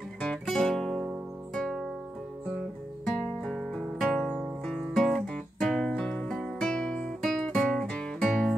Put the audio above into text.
(no speech)